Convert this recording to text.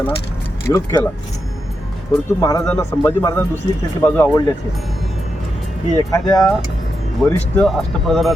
विरोध केला, परंतु महाराजांना, संभाजी महाराजांना दुसरी एक त्याची बाजू आवडली असेल की एखाद्या वरिष्ठ अष्टप्रधानाचा.